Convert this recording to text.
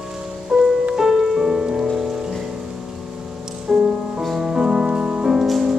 (no speech)